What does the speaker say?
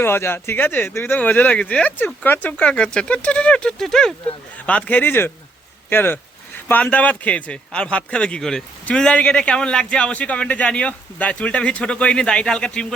মজা, ঠিক আছে? তুমি তো মজা লাগছে, চুপ কর চুপ কর করছে। ভাত খেয়ে নিয়েছো? কেন? পান্তা ভাত খেয়েছে, আর ভাত খাবে কি করে? চুল দাড়ি কেটে কেমন লাগছে অবশ্যই কমেন্টে জানিও। চুলটা বেশি ছোট করিনি, দাড়িটা হালকা ট্রিম।